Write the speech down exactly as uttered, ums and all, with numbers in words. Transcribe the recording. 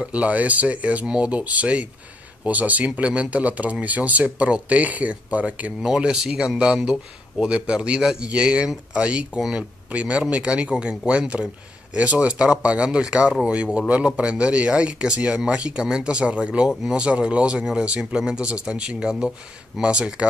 La S es modo safe. O sea, simplemente la transmisión se protege para que no le sigan dando o de perdida lleguen ahí con el primer mecánico que encuentren. Eso de estar apagando el carro y volverlo a prender y ay, que si mágicamente se arregló, no se arregló, señores, simplemente se están chingando más el carro.